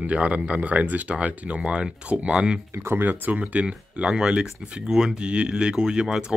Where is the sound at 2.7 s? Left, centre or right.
Right.